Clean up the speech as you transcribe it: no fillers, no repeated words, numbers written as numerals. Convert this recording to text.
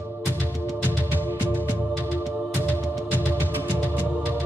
(no speech)